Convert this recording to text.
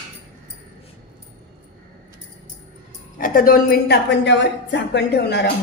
आता 2 मिनिट आपण त्यावर झाकण ठेवणार आहोत.